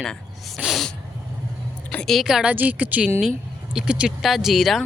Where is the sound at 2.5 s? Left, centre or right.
Centre.